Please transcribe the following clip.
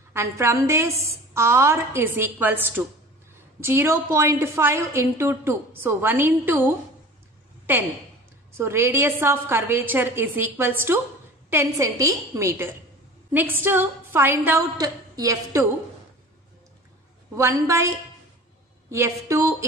And from this R is equals to 0.5 into 2. So 1 into 10. So radius of curvature is equals to 10 centimeter. Next, find out F2. 1 by F2.